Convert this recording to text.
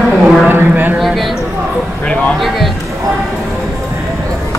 You're good. Ready, Mom? You're good.